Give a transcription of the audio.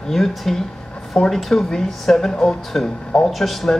UT42V702 Ultraslim